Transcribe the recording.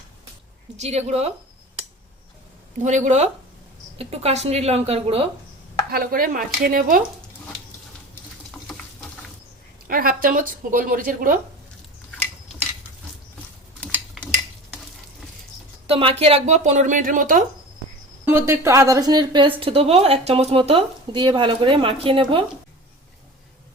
জিরে গুঁড়ো, ধনে গুঁড়ো, একটু কাশ্মীরি লঙ্কার গুঁড়ো, ভালো করে মাখিয়ে নেব। আর হাফ চামচ গোলমরিচের গুঁড়ো। তো মাখিয়ে রাখবো 15 মিনিটের মতো। এর মধ্যে একটু আদা রসুনের পেস্ট দেবো 1 চামচ মতো, দিয়ে ভালো করে মাখিয়ে নেব।